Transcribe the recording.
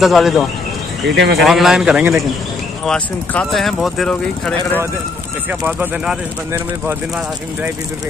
10 वाले दो वीडियो में ऑनलाइन करेंगे, लेकिन अब आइसक्रीम खाते हैं, बहुत देर हो गई खड़े खड़े। इसका बहुत बहुत धन्यवाद, इस बंदे ने मुझे बहुत दिन बाद आइसक्रीम दिलाई 20 रुपये।